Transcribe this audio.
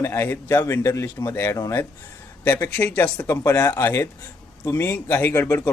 आहेत ज्या वेंडर लिस्टमध्ये ॲड होणार आहेत, त्यापेक्षाही जास्त कंपन्या आहेत. तुम्ही काही गडबड करू.